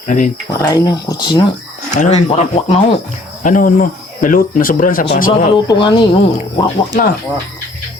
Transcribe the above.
Alin? Maray na, kutsino. Ano? Warakwak na ho. Ano mo? Nalut, nasobran sa paso. Sobrang kaluto nga ni, yung warakwak na.